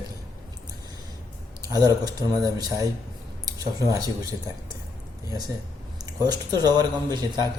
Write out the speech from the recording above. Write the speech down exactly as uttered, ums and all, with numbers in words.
হাজারো কষ্টের মাঝে আমি চাই সবসময় হাসি খুশি থাকতে, ঠিক আছে? কষ্ট তো সবার কম বেশি থাকে।